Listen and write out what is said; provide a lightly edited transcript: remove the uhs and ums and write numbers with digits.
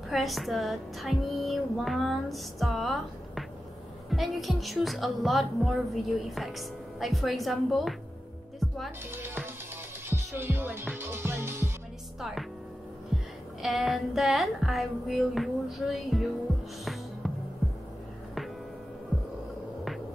Press the tiny one star and you can choose a lot more video effects. Like for example, this one, it will show you when it opens, when it starts. And then I will usually use